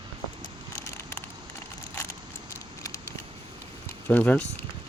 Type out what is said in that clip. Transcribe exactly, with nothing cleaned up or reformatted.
చూడండి ఫ్రెండ్స్.